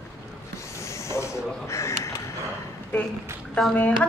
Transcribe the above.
네, 그다음에.